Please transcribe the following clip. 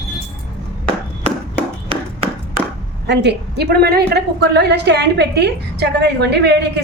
అంతే. ఇప్పుడు మనం ఇక్కడ కుక్కర్లో ఇలా స్టాండ్ పెట్టి చక్కగా ఇదిగోండి వేడి.